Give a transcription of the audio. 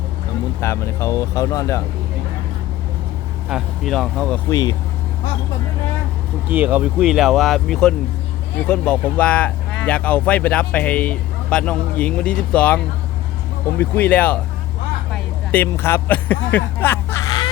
เอามุนตามมันเขานอนแล้ว อ่ะพี่น้องเขาก็คุย เมื่อกี้เขาไปคุยแล้วว่ามีคนบอกผมว่าอยากเอาไฟประดับไปให้บ้านน้องหญิงวันที่12ผมไปคุยแล้ว ไปจ้ะ เต็มครับ